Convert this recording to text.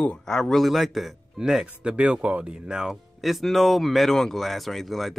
I really like that. Next, the build quality. Now, it's no metal and glass or anything like that.